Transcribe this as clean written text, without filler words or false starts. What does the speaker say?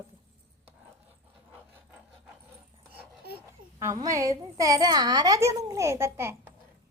അമ്മ എഴുതി തരാം. ആരാധ്യ നിങ്ങൾ എഴുതട്ടെ.